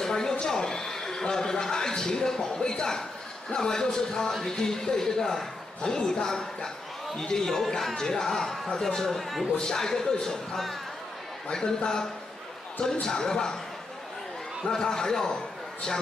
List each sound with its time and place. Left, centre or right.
0.0 s speech: centre
4.3 s speech: centre
4.6 s speech: centre
14.6 s a man's voice: centre